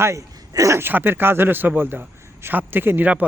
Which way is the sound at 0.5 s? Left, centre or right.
Right.